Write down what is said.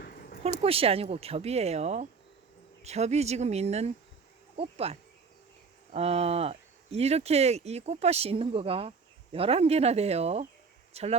홀꽃이 아니고 겹이에요. 겹이 지금 있는 꽃밭. 이렇게 이 꽃밭이 있는 거가 11개나 돼요.